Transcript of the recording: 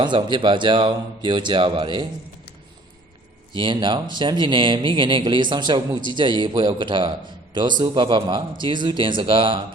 င်းဆောင်ဖြစ်ပါကြောင်းပြောကြားပါတယ်။ယင်းနောက်ရှမ်းပြည်နယ်မိခင်နှင့်ကလေးစောင့်ရှောက်မှုကြီးကြပ်ရေးအဖွဲ့ဥက္ကဋ္ဌဒေါ်စိုးပပမှကျေးဇူးတင်စကား။